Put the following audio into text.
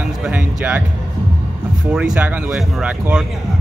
Behind Jack. I'm 40 seconds away from a wreck car.